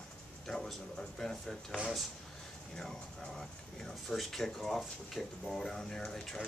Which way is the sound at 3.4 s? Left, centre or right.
Centre.